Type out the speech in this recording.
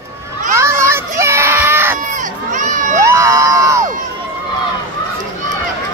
Молодец!